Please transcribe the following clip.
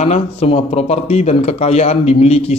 Mana semua properti dan kekayaan dimiliki.